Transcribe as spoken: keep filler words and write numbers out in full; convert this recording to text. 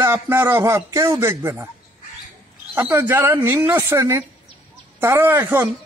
আপনার অভাব কেউ দেখবে না। আপনার যারা নিম্ন শ্রেণীর তারাও এখন।